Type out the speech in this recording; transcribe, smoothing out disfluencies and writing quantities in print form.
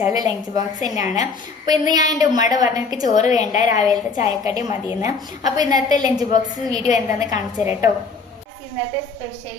Lunch box തന്നെയാണ്. അപ്പോൾ ഇന്ന് ഞാൻ എന്റെ ഉമ്മയോട് പറഞ്ഞു എനിക്ക് ചോറ് വേണ്ട, രാവിലത്തെ ചായക്കടി മതിയെന്ന്. അപ്പോൾ ഇന്നത്തെ lunch box video എന്താണെന്ന് കാണിച്ചു തരാം കേട്ടോ. ഇന്നത്തെ സ്പെഷ്യൽ.